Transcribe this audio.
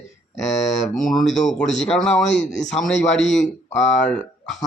মনোনীত করেছি, কেননা আমার এই সামনেই বাড়ি আর।